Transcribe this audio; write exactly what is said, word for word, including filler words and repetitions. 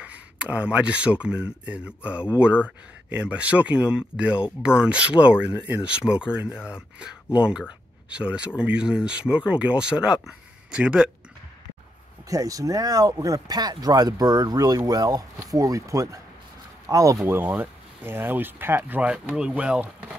Um, I just soak them in, in uh, water, and by soaking them, they'll burn slower in the, in the smoker and uh, longer. So that's what we're gonna be using in the smoker. We'll get all set up. See you in a bit. Okay, so now we're gonna pat dry the bird really well before we put olive oil on it. And I always pat dry it really well.